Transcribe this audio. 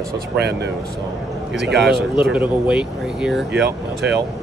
So it's brand new. So these guys are a little bit of a weight right here. Yep, tail.